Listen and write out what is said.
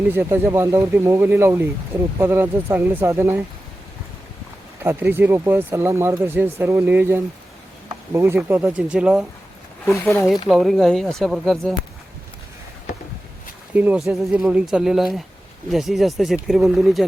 शेताच्या बांधावरती मोहगणी लावली तर उत्पादनाचं चांगलं साधन आहे. खात्रीशीर रोपं, सल्ला, मार्गदर्शन, सर्व नियोजन बघू शकतो. आता चिंचेला फुल पण आहे, फ्लॉवरिंग आहे. अशा प्रकारचं 3 वर्षाचं जे लोडिंग चाललेलं आहे. जास्तीत जास्त शेतकरी बंधूंनी.